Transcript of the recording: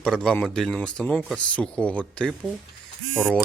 Перед вами дильна установка сухого типу.